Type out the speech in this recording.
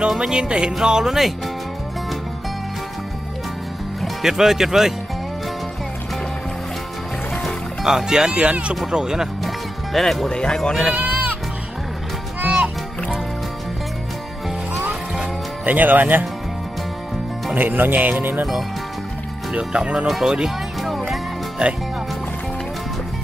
Rồi mới nhìn thấy hến rò luôn này. Tuyệt vời, tuyệt vời. À, chị ăn xúc một rổ cho này. Đây này, bố thấy hai con đây này. Đấy nha các bạn nhá. Con hến nó nhẹ cho nên là nó nước trong là nó trôi đi. Đây.